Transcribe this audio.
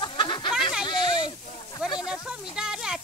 Pana ye. Varena somida arui.